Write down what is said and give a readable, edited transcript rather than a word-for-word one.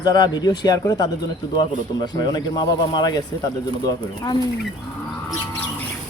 যারা video share করে তাদের জন্য একটু দোয়া করো তোমরা সবাই। অনেকের মা বাবা মারা গেছে, তাদের জন্য দোয়া করো। আমি।